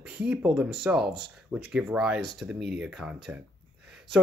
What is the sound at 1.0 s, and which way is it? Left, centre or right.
Speech, right.